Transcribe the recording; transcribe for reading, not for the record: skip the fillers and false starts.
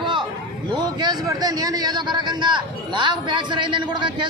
నువ్వు కేసు పెడితే నేను ఏదో ఒక రకంగా నాకు ఫ్రాక్చర్ అయిందని కూడా కేసు.